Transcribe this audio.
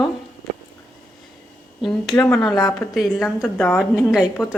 ఇంట్లో మనం లేకపోతే ఇల్లంతా దారుణంగా అయిపోతుంది.